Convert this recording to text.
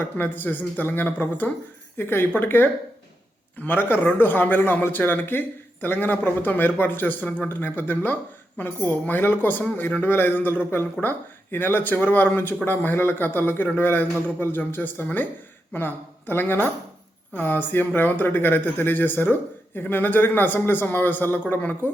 ప్రకటన అయితే చేసింది తెలంగాణ ప్రభుత్వం. ఇక ఇప్పటికే మరొక 2 హామీలను అమలు చేయడానికి తెలంగాణ ప్రభుత్వం ఏర్పాట్లు చేస్తున్నటువంటి నేపథ్యంలో మనకు మహిళల కోసం ఈ 2500 రూపాయలను కూడా ఈ నెల చివరి వారం నుంచి కూడా మహిళల ఖాతాల్లోకి 2500 రూపాయలు జమ చేస్తామని మన తెలంగాణ సీఎం రేవంత్ రెడ్డి గారు అయితే తెలియజేశారు. ఇక నిన్న జరిగిన అసెంబ్లీ సమావేశాల్లో కూడా మనకు